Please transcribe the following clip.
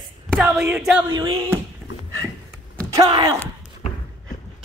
WWE Kyle.